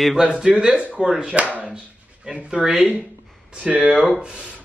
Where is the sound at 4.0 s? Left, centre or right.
Right.